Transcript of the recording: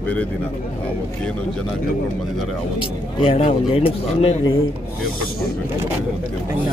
ಬೇರೆ ದಿನ. ಅವತ್ತೇನು ಜನ ಕರ್ಕೊಂಡು ಬಂದಿದ್ದಾರೆ, ಅವತ್ತು ಏರ್ಪಾಡು ಮಾಡಬೇಕು ಅಂತ ಒಂದು ತೀರ್ಮಾನ.